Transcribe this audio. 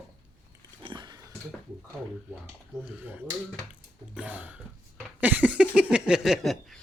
เฮ้ยหมุนเข้าดีกว่าไม่หมุนออกเออผมบ้า